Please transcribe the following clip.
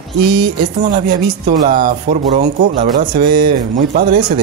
Y esta no la había visto, la Ford Bronco, la verdad se ve muy padre, se